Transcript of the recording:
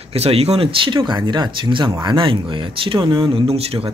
그래서 이거는 치료가 아니라 증상 완화인 거예요. 치료는 운동치료가